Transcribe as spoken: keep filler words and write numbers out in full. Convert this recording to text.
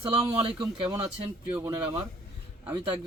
আসসালামু আলাইকুম, কেমন আছেন প্রিয় বোনের আমার? আমি তাকবীর।